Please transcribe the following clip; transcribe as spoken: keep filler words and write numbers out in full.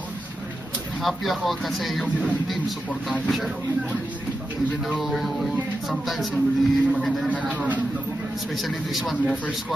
Happy ako kasi yung buong team, suportado siya. Even though sometimes hindi maganda yung laro, especially this one, the first quarter.